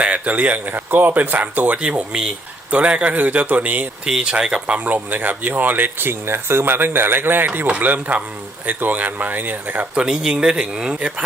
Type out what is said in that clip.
แต่จะเรียกนะครับ ก็เป็น 3 ตัวที่ผมมี ตัวแรกก็คือเจ้าตัวนี้ที่ใช้กับปั๊มลมนะครับ ยี่ห้อ Red King นะ ซื้อมาตั้งแต่แรก ๆ ที่ผมเริ่มทำไอตัวงานไม้เนี่ยนะครับ ตัวนี้ยิงได้ถึง F5